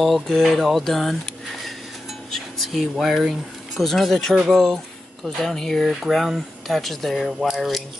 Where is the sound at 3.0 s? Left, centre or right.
Centre.